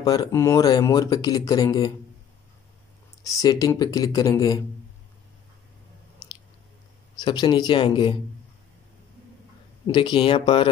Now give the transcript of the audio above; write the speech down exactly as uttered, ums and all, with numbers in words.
पर मोर है, मोर पे क्लिक करेंगे, सेटिंग पे क्लिक करेंगे, सबसे नीचे आएंगे। देखिए यहाँ पर।